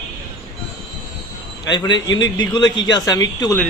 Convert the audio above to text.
আইফোনের ইউনিক দিকগুলো কী কী আছে আমি একটু বলে।